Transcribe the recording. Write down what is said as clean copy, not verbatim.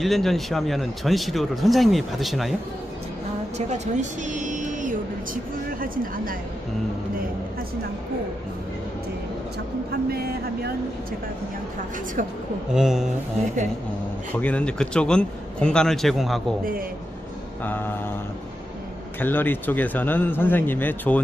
1년 전시하면은 전시료를 선생님이 받으시나요? 아, 제가 전시료를 지불하진 않아요. 네, 하진 않고 이제 작품 판매하면 제가 그냥 다 가져가고. 네. 거기는 이제 그쪽은 공간을 제공하고, 네. 아, 갤러리 쪽에서는 선생님의 좋은